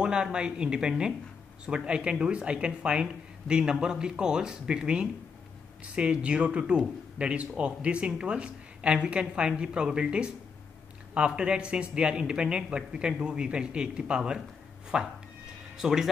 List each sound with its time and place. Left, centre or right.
0.0 s speech: centre